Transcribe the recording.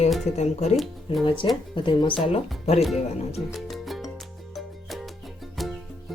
વ્યવસ્થિત એમ કરી અને વચ્ચે બધો મસાલો ભરી દેવાનો છે.